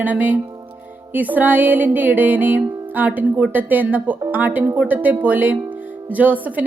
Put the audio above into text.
ണമേ. ഇസ്രായേലിന്റെ ഇടയനെ, ആട്ടിൻകൂട്ടത്തെ പോലെ ജോസഫിനെ.